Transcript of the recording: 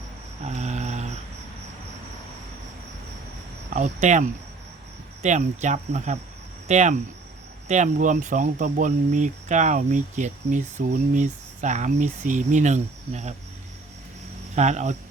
เอาแต้มจับนะครับ แต้มรวม 2 ตัวบนมี 9 มี 7 มี 0 มี 3 มี 4 มี 1 นะครับ ขาดเอา